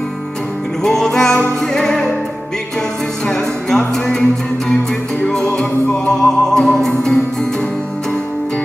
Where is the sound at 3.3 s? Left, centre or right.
Centre.